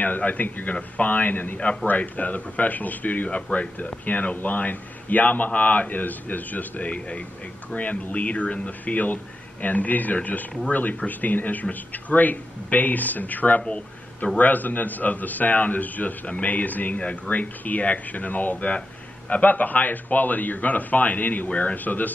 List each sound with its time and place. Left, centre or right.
0.0 s a man's voice: left
14.2 s a man's voice: left
14.5 s a man's voice: left